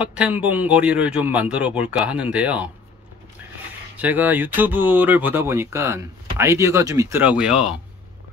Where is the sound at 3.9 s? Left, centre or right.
Centre.